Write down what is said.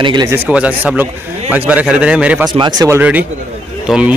के लिए, जिसकी वजह से सब लोग मास्क वगैरह खरीद रहे हैं। मेरे पास मास्क है ऑलरेडी, तो।